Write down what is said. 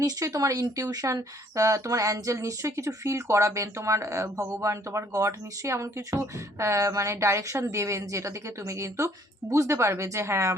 নিশ্চয়ই তোমার ইনটিউশন, তোমার অ্যাঞ্জেল নিশ্চয়ই কিছু ফিল করাবেন, তোমার ভগবান, তোমার গড নিশ্চয়ই এমন কিছু মানে ডাইরেকশন দেবেন যেটা দেখে তুমি কিন্তু বুঝতে পারবে যে হ্যাঁ।